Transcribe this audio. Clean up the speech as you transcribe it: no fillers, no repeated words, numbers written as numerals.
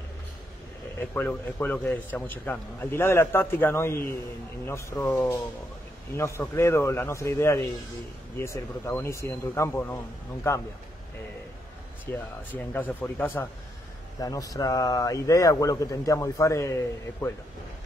È quello che stiamo cercando. Al di là della tattica, noi il nostro credo, la nostra idea di essere protagonisti dentro il campo non cambia, sia in casa che fuori casa. La nostra idea, quello che tentiamo di fare è quello.